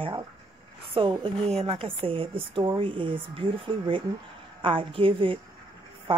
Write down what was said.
So again, like I said, the story is beautifully written. I'd give it 5.